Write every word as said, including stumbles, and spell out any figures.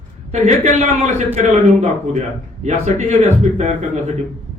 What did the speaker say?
तर हे त्यांना आम्हाला शेतकऱ्याला नेऊन दाखवू द्या, यासाठी हे व्यासपीठ तयार करण्यासाठी.